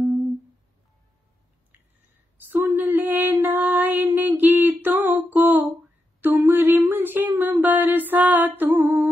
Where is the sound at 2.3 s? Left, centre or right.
Right.